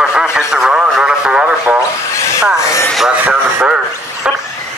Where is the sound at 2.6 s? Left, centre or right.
Left.